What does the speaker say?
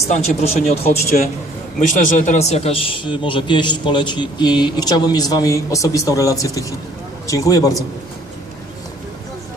Stańcie, proszę, nie odchodźcie. Myślę, że teraz jakaś może pieśń poleci i chciałbym mieć z wami osobistą relację w tej chwili. Dziękuję bardzo.